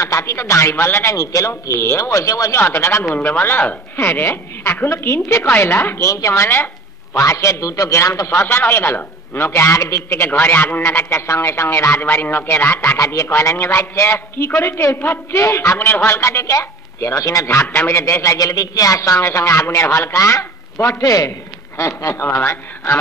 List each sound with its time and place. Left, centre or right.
0.0 s a man's voice: left
2.6 s a man's voice: left
3.2 s a man's voice: left
5.4 s a man's voice: left
15.4 s a man's voice: left